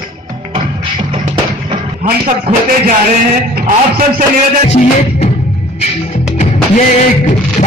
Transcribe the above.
हम सब खोते जा रहे हैं। आप सबसे निवेदन चाहिए, ये एक।